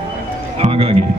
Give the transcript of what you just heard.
ಹಾಗಾಗಿ.